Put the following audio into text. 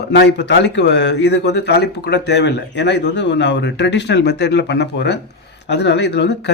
நான் இப்போ இதுக்கு வந்து தாளிப்பு கூட தேவையில்லை. ஏன்னா இது வந்து நான் ஒரு ட்ரெடிஷ்னல் மெத்தடில் பண்ண போகிறேன். அதனால இதில் வந்து